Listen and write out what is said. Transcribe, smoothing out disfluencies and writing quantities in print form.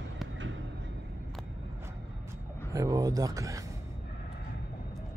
Evo odakle.